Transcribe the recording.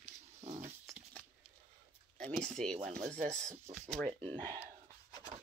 Let me see, when was this written?